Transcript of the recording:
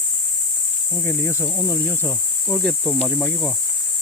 올개를 이어서, 오늘 이어서 올개 또 마지막이고.